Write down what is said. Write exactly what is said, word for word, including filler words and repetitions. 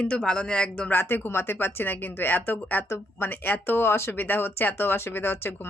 কিন্তু ভালো নেই একদম, রাতে ঘুমাতে পারছি না কিন্তু, এত এত মানে এত অসুবিধা হচ্ছে, এত অসুবিধা হচ্ছে ঘুম।